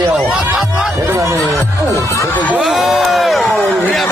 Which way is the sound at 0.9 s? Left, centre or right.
Right.